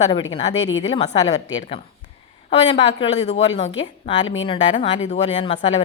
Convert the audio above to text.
പിടിക്കണം. അതേ രീതിയിൽ മസാല പുരട്ടിയെടുക്കണം. അപ്പോൾ ഞാൻ ബാക്കിയുള്ളത് ഇതുപോലെ നോക്കി 4 മീനുണ്ടായിരുന്നു, 4 ഇതുപോലെ ഞാൻ മസാല.